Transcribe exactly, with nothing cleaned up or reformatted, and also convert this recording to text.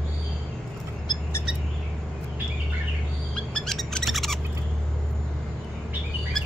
(no speech)